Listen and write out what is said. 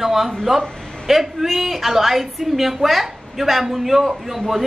Yon anvlòp. Epi, alò Ayiti m byen kwè, yo bay moun yo yon bonis.